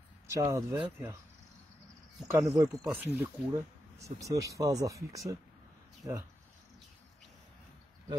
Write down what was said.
Çahet vetë, ja. Nuk ka nevojë për pastrim lëkure, sepse është faza fikse. Ja.